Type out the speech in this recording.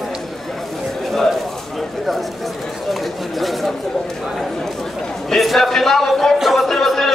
Після фіналу Кубка Василь Васильович.